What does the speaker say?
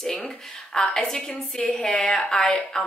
As you can see here, I am